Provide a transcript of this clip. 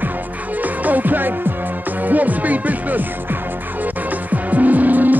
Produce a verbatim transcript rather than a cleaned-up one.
Okay. Warp speed business.